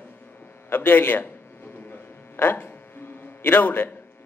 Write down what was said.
அப்படியா இல்லையா? இரவுல.